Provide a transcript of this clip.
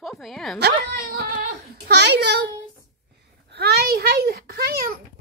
12 a.m. Hi, Layla. Hi, Layla. Hi.